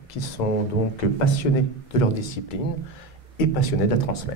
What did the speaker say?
Qui sont donc passionnés de leur discipline et passionnés de la transmettre.